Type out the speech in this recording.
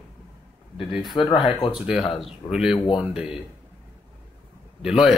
The Federal High Court today has really warned the lawyer.